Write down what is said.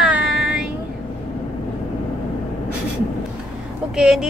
Bye! Okay,